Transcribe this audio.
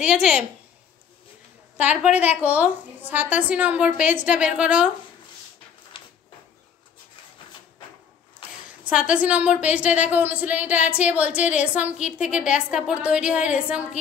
ঠিক আছে? তারপরে দেখো 87 নম্বর পেজটা বের করো। 87 নম্বর পেজটায় দেখো অনুশীলনীটা আছে, বলছে রেশম কীট থেকে ড্যাশ কাপড় তৈরি হয়। রেশম।